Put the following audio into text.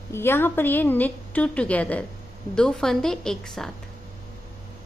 यहाँ पर ये knit to together, दो फंदे एक साथ।